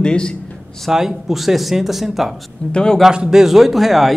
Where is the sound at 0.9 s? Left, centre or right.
Centre.